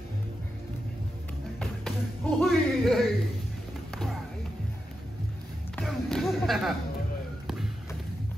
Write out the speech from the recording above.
Ui.